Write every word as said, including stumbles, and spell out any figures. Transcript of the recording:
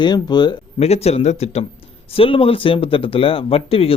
சேமிப்பு மிகச்சிறந்த திட்டம். செல்வமகள் சேமிப்பு திட்டத்தில் வட்டி விகிதம்.